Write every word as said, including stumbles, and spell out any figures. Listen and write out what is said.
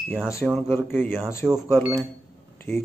यहाँ से ऑन करके यहाँ से ऑफ कर लें, ठीक।